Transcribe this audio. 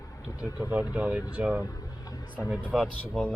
Tutaj kawałek dalej widziałem przynajmniej 2-3 wolne.